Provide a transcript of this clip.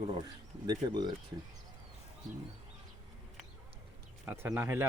রস দেখে বোঝা যাচ্ছে। আচ্ছা, না হলে।